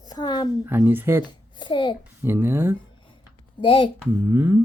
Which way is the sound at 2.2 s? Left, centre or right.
Centre.